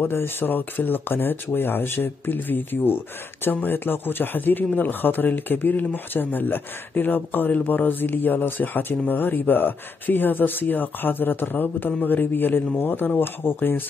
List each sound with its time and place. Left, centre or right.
0.0 s speech: left
13.4 s speech: left